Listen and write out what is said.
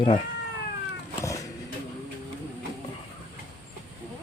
Này.